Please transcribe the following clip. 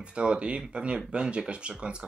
W teorii pewnie będzie jakaś przekąska.